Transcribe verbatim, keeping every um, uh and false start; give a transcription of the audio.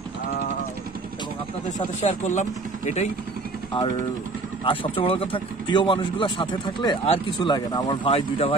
এবং আপনাদের সাথে শেয়ার করলাম এটাই। আর আর সবচেয়ে বড় কথা, প্রিয় মানুষগুলোর সাথে থাকলে আর কিছু লাগে না। আমার ভাই, দুইটা ভাই।